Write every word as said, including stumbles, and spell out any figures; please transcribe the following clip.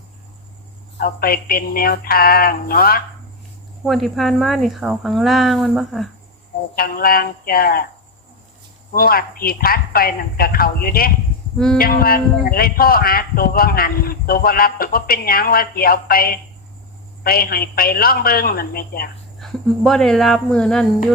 เอาไปเป็นแนวทางเนาะ งวดที่ผ่านมานี่เขาข้างล่างมันบ่ค่ะ เอาข้างล่างจ้างวดที่ทัดไปนั่นก็เขาอยู่เด้ อืม จังว่าแม่เลยโทรหาตัววังหันตัวบ่รับก็เป็นหยังว่าสิเอาไป ไปให้ไปล่องเบิ่งนั่นแม่จ้ะ บ่ได้รับมือนั่นอยู่